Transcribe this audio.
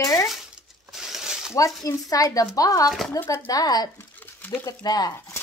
What's inside the box? Look at that. Look at that.